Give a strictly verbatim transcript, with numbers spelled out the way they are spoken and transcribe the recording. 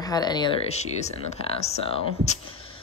Had any other issues in the past, so.